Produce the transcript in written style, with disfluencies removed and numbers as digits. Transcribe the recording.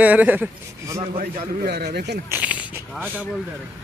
अरे अरे। चालू जा रहा है, देखो ना। क्या बोल रहे हैं।